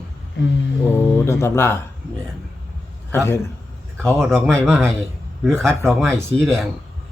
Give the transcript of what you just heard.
โอ้ ในตำรา แม่น คันเห็น เขาเอาดอกไม้มาให้ หรือขัดดอกไม้สีแดง